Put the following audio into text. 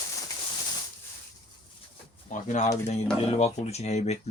Makine harbiden 750 watt olduğu için heybetli.